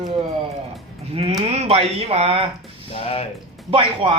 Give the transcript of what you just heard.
ใบนี้มา ได้ ใบขวา